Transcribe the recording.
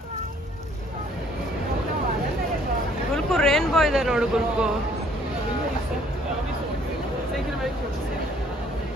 ಗುಲ್ಕು, rainbow ಇದೆ ನೋಡು ಗುಲ್ಕು.